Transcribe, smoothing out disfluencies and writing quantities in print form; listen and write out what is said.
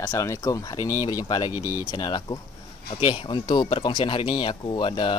Assalamualaikum. Hari ini berjumpa lagi di channel aku. Okey, untuk perkongsian hari ini aku ada